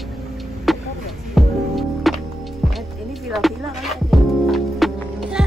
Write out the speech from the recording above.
Ini villa-villa kan tadi.